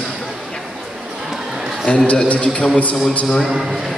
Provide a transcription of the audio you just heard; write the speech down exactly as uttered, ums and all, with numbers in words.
And uh, did you come with someone tonight?